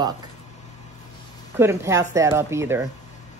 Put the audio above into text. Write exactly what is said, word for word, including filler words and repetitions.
Couldn't pass that up either.